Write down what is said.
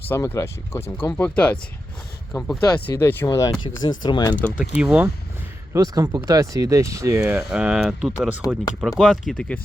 Саме краще. Потім комплектація. Комплектація йде чемоданчик з інструментом такий во. Плюс комплектація йде ще тут розходники, прокладки, таке.